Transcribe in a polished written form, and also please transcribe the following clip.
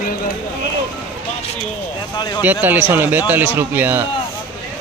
4342 રૂપિયા.